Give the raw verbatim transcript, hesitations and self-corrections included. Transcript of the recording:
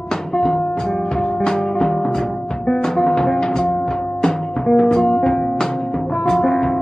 (no speech)